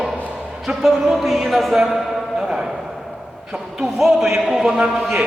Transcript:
Щоб повернути її назад до раю, щоб ту воду, яку вона п'є,